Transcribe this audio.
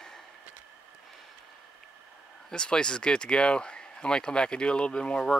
This place is good to go. I might come back and do a little bit more work.